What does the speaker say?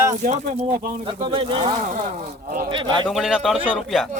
આ ડુંગળીના 300 રૂપિયા.